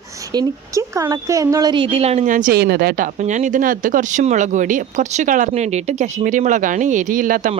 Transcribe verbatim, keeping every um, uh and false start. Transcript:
എനിക്ക് കണക്ക് എന്നുള്ള രീതിയിലാണ് ഞാൻ ചെയ്യുന്നത് കേട്ടോ. അപ്പം ഞാൻ ഇതിനകത്ത് കുറച്ച് മുളക് പൊടി, കുറച്ച് കളറിന് വേണ്ടിയിട്ട് കാശ്മീരി മുളകാണ്, എരിയില്ലാത്ത.